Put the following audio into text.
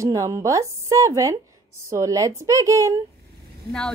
Number 7. So let's begin. Now